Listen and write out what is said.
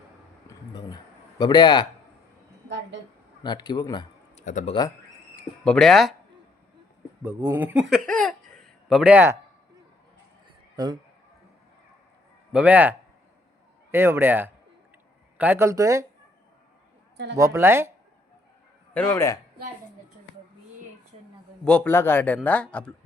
बघ ना बबड्या. गार्डन. नाटकी बघ ना आता. बघा बबड्या, बघू बबड्या. हं? बब्या, ए बबड्या, काय करतोय? बोपलाय अरे बबड्या. गार्डनला चल बबी, चल ना गं. बोपला गार्डनला आपलं.